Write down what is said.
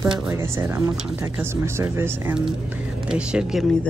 But like I said, I'm gonna contact customer service and they should give me the